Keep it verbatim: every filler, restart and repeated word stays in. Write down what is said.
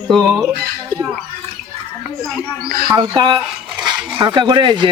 তো হালকা হালকা করে এই যে।